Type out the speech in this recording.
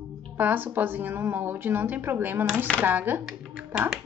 Passa o pozinho no molde, não tem problema, não estraga, tá?